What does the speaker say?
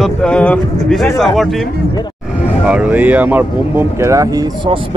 This is our team. আৰু এই আমাৰ বুম বুম কেৰাহী, চচপেন।